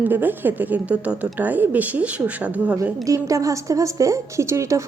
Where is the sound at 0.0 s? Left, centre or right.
Right.